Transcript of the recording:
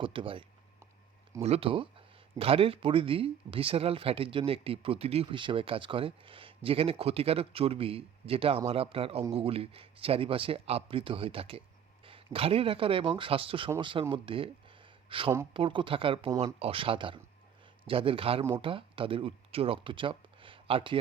করতে পারে। মূলত ঘাড়ের পরিধি ভিসারাল ফ্যাটের জন্য একটি প্রতিরূপ হিসেবে কাজ করে, যেখানে ক্ষতিকারক চর্বি যেটা আমার আপনার অঙ্গগুলির চারিপাশে আবৃত হয়ে থাকে। ঘাড়ের আকার এবং স্বাস্থ্য সমস্যার মধ্যে সম্পর্ক থাকার প্রমাণ অসাধারণ। যাদের ঘাড় মোটা তাদের উচ্চ রক্তচাপ, আর্টেরিয়াল।